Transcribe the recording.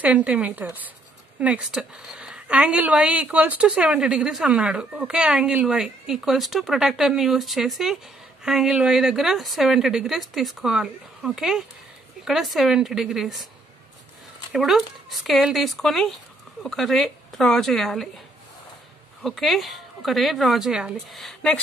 Centimeters. Next angle Y equals to 70 degrees అన్నాడు. Okay, angle Y equals to ప్రొటెక్టర్ని use చేసి angle why దగ్గర 70 degrees తీసుకోవాలి. Okay, ఇక్కడ 70 degrees. ఇప్పుడు స్కేల్ తీసుకొని ఒక రే డ్రా చేయాలి. ఓకే, ఒక రే డ్రా చేయాలి. నెక్స్ట్.